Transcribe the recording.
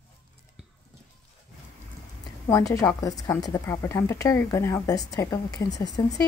Once your chocolates come to the proper temperature, you're going to have this type of a consistency.